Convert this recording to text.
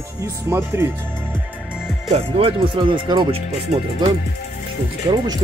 И смотреть. Так, давайте мы сразу с коробочки посмотрим, да? Что за коробочка?